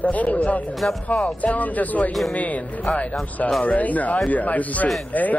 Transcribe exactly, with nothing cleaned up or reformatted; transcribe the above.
Anyway. Now, Paul, tell him just what you mean. All right, I'm sorry. All right, no, yeah, Sorry for my this is friend. true.